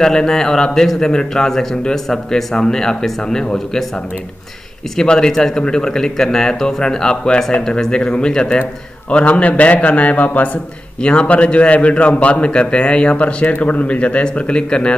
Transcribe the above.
कर लेना है और आप देख सकते हैं मेरे ट्रांजैक्शन जो है सबके सामने आपके सामने हो चुके हैं सबमिट। इसके बाद रिचार्ज कंप्लीट पर क्लिक करना है। तो फ्रेंड आपको ऐसा इंटरफेस देखने को मिल जाता है और हमने बैक करना है वापस। यहाँ पर जो है विड्रॉ हम बाद में करते हैं। यहाँ पर शेयर का बटन मिल जाता है, इस पर क्लिक करना है।